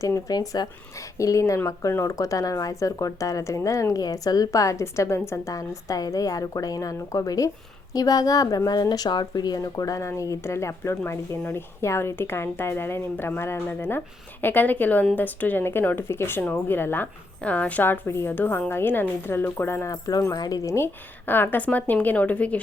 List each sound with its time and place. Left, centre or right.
0.0 s speech: left
0.3 s speech: left
0.9 s speech: left
9.6 s speech: left
10.1 s speech: left
17.4 s speech: left
18.0 s speech: left
19.9 s speech: left
20.7 s speech: left